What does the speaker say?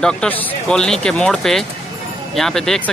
Doctors colony के मोड़ पे यहाँ पे देख सकते।